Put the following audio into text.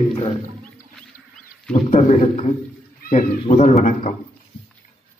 என்ற முத்தமிழுக்கு என் முதல் வணக்கம்.